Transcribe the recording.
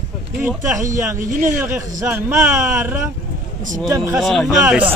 Ijjen taḥiyya i yinni d aneɣ-ixezzan marra, nseddam xasen marra.